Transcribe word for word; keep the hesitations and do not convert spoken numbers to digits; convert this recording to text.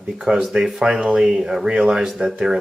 Because they finally uh, realized that they're